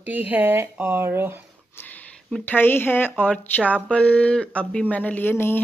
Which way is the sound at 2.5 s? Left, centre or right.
Left.